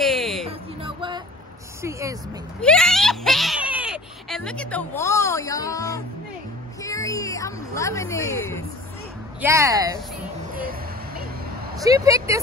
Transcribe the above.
Because you know what? She is me. Period. And look at the wall, y'all. Period. I'm loving this. Yes. She picked this.